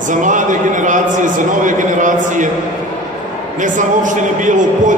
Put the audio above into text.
Za mlade generacije, za nove generacije, ne samo opštine Bijelo Polje.